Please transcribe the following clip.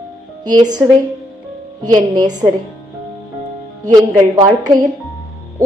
இயேசுவே என் நேசரே, எங்கள் வாழ்க்கையில்.